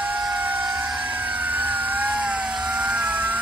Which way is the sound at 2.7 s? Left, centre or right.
Right.